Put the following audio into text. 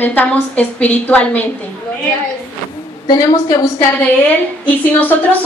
Alimentamos espiritualmente. Tenemos que buscar de Él, y si nosotros